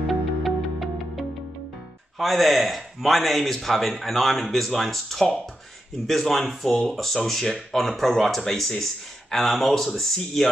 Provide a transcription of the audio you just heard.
Hi there, my name is Pavin and I'm Invisalign's top Invisalign Full Associate on a pro rata basis, and I'm also the CEO